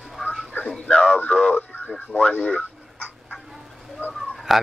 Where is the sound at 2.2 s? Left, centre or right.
Left.